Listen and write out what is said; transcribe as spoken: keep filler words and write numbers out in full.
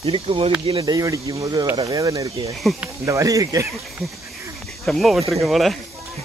இழுக்கும் போது கீழே டைவ் அடிக்கும் போது வர வேதனை இருக்கே, இந்த வலி இருக்கே, ரொம்ப பட்டிருக்க போல.